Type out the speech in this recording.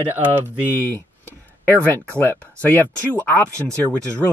Of the air vent clip. So you have two options here, which is really